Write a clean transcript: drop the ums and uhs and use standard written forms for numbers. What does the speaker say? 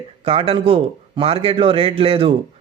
కాటన్కు మార్కెట్లో రేట్ లేదు.